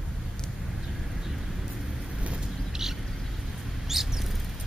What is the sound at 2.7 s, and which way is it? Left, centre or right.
Vehicle, centre.